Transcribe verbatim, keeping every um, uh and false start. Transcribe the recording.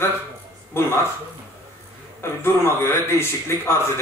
Bunlar. Tabii duruma göre değişiklik arz.